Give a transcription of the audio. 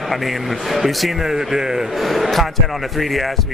I mean, we've seen the content on the 3DS.